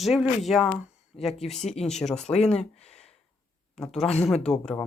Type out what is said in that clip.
Живлю я, як і всі інші рослини, натуральними добривами.